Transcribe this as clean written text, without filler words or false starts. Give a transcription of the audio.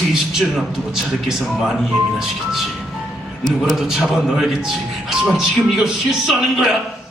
20주년 앞두고 차드께서 많이 예민하시겠지. 누구라도 잡아 넣어야겠지. 하지만 지금 이거 실수하는 거야.